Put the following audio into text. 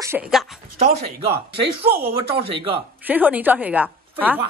谁个？找谁个？谁说我，我找谁个？谁说你找谁个？废话。